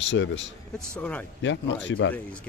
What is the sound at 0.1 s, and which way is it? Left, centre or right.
Speech, left.